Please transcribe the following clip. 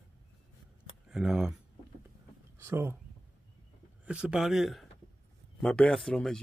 And so that's about it. My bathroom, as